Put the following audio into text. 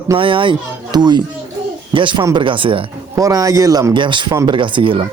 নাই আই, তুই গ্যাস পাম্পের কাছে আয়। পরে আই গেলাম, গ্যাস পাম্পের কাছে গেলাম।